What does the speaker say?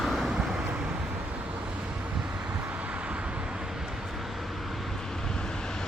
(no speech)